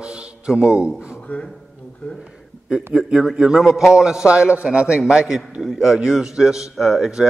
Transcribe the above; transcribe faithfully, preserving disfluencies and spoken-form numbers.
To move. Okay, okay. You, you, you remember Paul and Silas? And I think Mikey uh, used this uh, example.